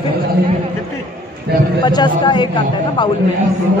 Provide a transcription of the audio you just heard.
50 का एक आता है ना बाउल में?